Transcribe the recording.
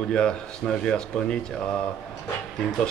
Ľudia snažia splniť a týmto.